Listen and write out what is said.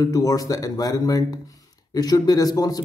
Towards the environment. It should be responsible.